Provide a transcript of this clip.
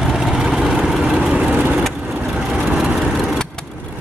(no speech)